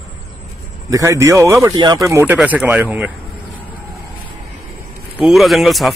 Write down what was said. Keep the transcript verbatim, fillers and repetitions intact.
दिखाई दिया होगा, बट यहाँ पे मोटे पैसे कमाए होंगे। पूरा जंगल साफ।